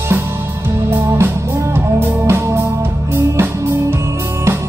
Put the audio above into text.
Gelapnya ruang ini.